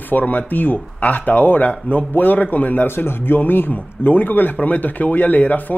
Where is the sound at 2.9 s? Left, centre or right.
Left.